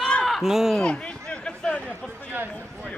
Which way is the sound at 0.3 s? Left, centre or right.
Centre.